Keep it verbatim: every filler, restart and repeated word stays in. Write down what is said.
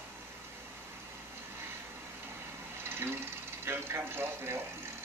You don't come to us very often.